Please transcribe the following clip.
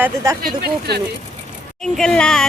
ಅದು ದಕ್ಕದು ಪೋಪುನು. ಎಂಕಲ್ಲ.